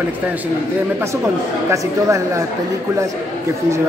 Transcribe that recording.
Extraños en un tren. Me pasó con casi todas las películas que fui llevando.